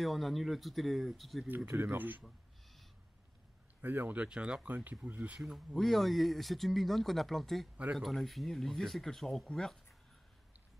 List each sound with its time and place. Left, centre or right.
0.0 s speech: centre
1.7 s speech: right
2.2 s a sound: centre
3.8 s speech: right
4.2 s speech: centre
5.4 s speech: centre
5.8 s speech: centre